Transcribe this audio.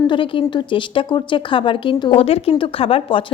ধরে কিন্তু চেষ্টা করছে খাবার, কিন্তু ওদের কিন্তু খাবার পছন্দ।